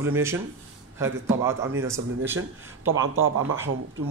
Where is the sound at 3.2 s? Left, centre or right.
Right.